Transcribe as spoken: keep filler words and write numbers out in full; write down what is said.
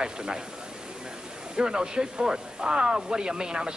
Tonight. You're in no shape for it. Oh, what do you mean? I'm a